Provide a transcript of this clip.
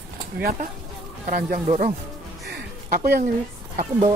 Ini apa? Keranjang dorong. Aku bawa.